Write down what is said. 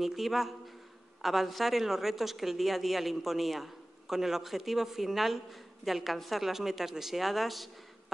Definitiva, avanzar en los retos que el día a día le imponía, con el objetivo final de alcanzar las metas deseadas.